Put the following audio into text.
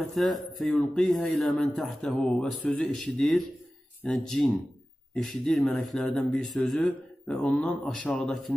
Feyulqiha ilə mən təhtəhu, və sözü eşidir, yəni cin eşidir mələklərdən bir sözü və ondan aşağıdakına.